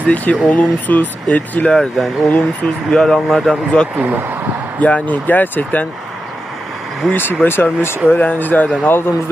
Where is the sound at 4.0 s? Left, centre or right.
Right.